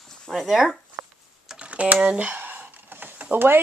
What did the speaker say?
Right there. And the way